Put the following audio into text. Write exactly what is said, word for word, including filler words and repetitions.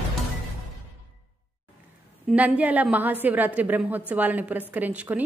నంద్యాల మహాశివరాత్రి బ్రహ్మోత్సవాలను పురస్కరించుకుని.